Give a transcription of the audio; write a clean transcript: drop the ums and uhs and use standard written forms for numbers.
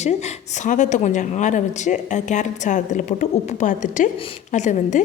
சாதத்தை கொஞ்சம் ஆற வச்சு கேரட் சாதத்தில் போட்டு உப்பு பார்த்துட்டு அதை வந்து.